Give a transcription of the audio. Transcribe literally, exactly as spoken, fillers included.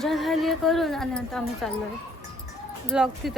झाली आहे करून आणि आता आम्ही चाललो आहे. ब्लॉग तिथे.